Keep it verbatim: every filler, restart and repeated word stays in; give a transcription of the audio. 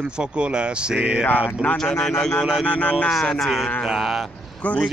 Il fuoco la sera brucia nella gola di no sazietà. Corri.